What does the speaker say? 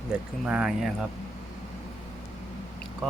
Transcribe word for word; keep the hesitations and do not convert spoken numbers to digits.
เด็ดขึ้นมาอย่างเงี้ยครับ ก็